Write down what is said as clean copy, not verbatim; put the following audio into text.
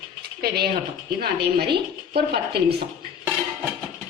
இப்போ வேகட்டும். இதுவும் அதே மாதிரி ஒரு 10 நிமிஷம்.